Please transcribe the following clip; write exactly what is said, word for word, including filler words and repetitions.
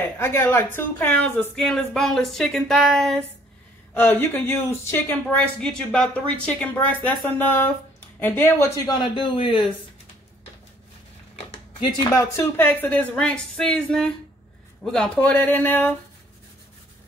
I got like two pounds of skinless, boneless chicken thighs. Uh, you can use chicken breast. Get you about three chicken breasts. That's enough. And then what you're gonna do is get you about two packs of this ranch seasoning. We're gonna pour that in there.